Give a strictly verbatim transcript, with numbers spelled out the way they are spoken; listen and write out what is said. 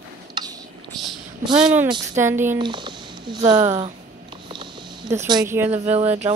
I'm planning on extending the this right here, the village. I